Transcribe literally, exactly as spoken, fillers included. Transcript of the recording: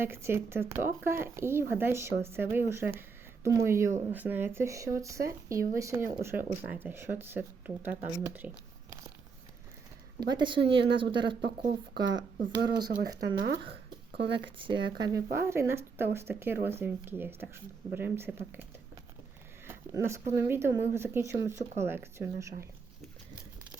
Колекції Титока, і вгадай, що це. Ви вже, думаю, знаєте, що це, і ви сьогодні вже узнаєте, що це тут, а там внутри. Давайте сьогодні у нас буде розпаковка в розових тонах. Колекція Капібари. У нас тут ось такі розовенькі є, так що беремо цей пакетик. В наступному відео ми вже закінчимо цю колекцію, на жаль.